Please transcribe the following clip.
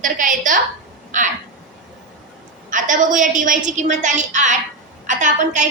उत्तर काय येतं? 8. आता बघूया, dy ची किंमत आली 8. आता आपण काय